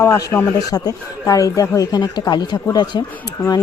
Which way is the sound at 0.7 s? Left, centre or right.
Left.